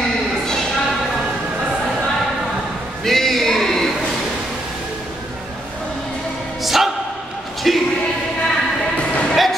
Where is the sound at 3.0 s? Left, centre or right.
Centre.